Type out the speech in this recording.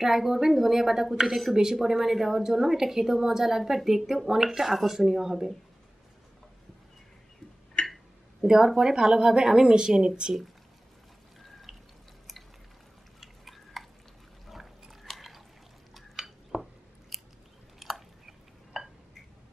Try করবেন ধনিয়া পাতা কুচিটা একটু বেশি পরিমাণে দেওয়ার জন্য, এটা খেতেও মজা লাগবে আর দেখতেও অনেকটা আকর্ষণীয় হবে। দেওয়ার পরে ভালোভাবে আমি মিশিয়ে নিচ্ছি।